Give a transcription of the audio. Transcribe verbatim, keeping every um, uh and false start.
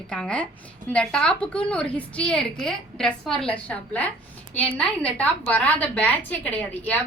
இருக்காங்க. இந்த டாப்புக்குன்னு ஒரு ஹிஸ்ட்ரியே இருக்குது ட்ரெஸ் பார்லர் ஷாப்பில். ஏன்னா இந்த டாப் வராத பேட்சே கிடையாது.